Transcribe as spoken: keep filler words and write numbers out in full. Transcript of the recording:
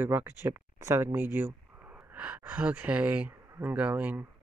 Rocket ship Sonic made you. Okay, I'm going.